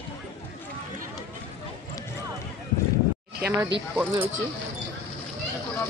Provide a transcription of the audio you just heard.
ଏଠି ଆମର ଦୀପ ମିଳୁଛି।